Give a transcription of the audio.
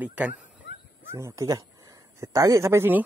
Ikan. Sini, okey guys. Saya tarik sampai sini.